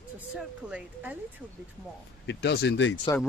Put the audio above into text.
To circulate a little bit more. It does indeed. So